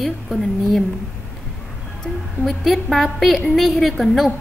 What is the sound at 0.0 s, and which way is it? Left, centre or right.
Speech, centre.